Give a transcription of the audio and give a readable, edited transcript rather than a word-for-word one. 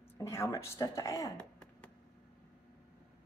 and how much stuff to add.